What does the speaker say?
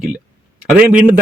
അദ്ദേഹം വീണ്ടും.